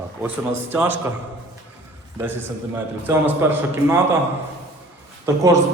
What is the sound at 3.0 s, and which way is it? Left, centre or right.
Speech, centre.